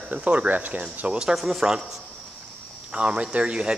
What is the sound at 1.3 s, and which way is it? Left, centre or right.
Speech, centre.